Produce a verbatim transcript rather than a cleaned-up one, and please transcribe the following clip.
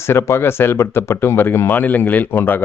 சிறப்பாக செயல்படுத்தப்பட்டு வரும் மாநிலங்களில் ஒன்றாக.